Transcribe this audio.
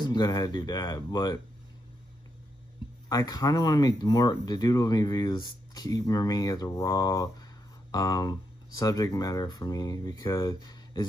I'm gonna have to do that, but I kind of want to make more the DoodleMe videos keep remaining as a raw subject matter for me, because it's